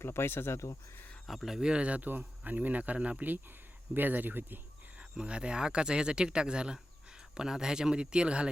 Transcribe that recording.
आपला पैसा जातो, आपला वेळ जातो आणि विनाकारण आपली बेजारी होती. मग आता या आकाचं ह्याचं ठीकठाक झालं, पण आता ह्याच्यामध्ये तेल घालायचं.